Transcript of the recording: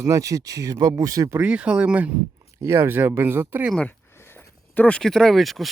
Значить, з бабусею приїхали ми. Я взяв бензотример. Трошки травичку.